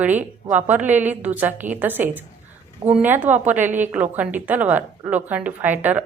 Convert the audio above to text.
वेळी वापरलेली दुचाकी तसेच गुन्ह्यात वापरलेली एक लोखंडी तलवार, लोखंडी फायटर.